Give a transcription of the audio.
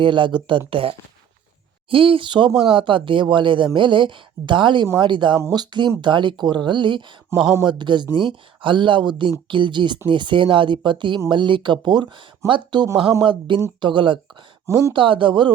ಕರೆಯಲಾಗುತ್ತಂತೆ. ಈ ಸೋಮನಾಥ ದೇವಾಲಯದ ಮೇಲೆ ದಾಳಿ ಮಾಡಿದ ಮುಸ್ಲಿಂ ದಾಳಿಕೋರರಲ್ಲಿ ಮೊಹಮ್ಮದ್ ಗಜ್ನಿ, ಅಲ್ಲಾವುದ್ದೀನ್ ಖಿಲ್ಜಿ ಸೇನಾಧಿಪತಿ ಮಲ್ಲಿಕ್ ಕಪೂರ್ ಮತ್ತು ಮಹಮ್ಮದ್ ಬಿನ್ ತುಘಲಕ್ ಮುಂತಾದವರು.